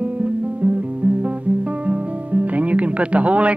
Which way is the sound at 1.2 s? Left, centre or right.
Right.